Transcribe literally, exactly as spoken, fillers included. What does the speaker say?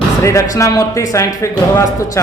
Shri Dakshinamurthy scientific Gruhavastu.